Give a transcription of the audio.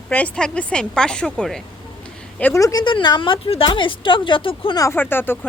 Price থাকবে same 500 করে। এগুলো কিন্তু নামমাত্র দাম, স্টক যতক্ষণ অফার ততক্ষণ।